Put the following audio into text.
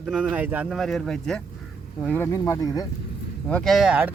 வந்து ஆயிடுச்சு, அந்த மாதிரி ஏற்பாயிடுச்சு. ஸோ இவ்வளோ மீன் மாட்டிக்குது. ஓகே, அடுத்து.